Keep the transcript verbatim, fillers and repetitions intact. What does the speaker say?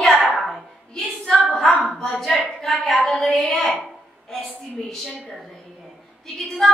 आ रहा है, ये सब हम बजट का क्या कर रहे हैं, एस्टिमेशन कर रहे हैं कि कितना।